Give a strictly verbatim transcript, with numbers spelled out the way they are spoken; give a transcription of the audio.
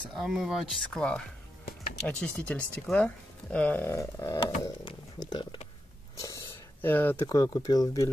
Омывач скла. Очиститель стекла. Whatever. Я такое купил в.